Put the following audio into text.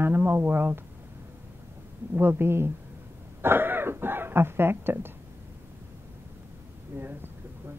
Animal world will be affected. Yeah, that's a good question.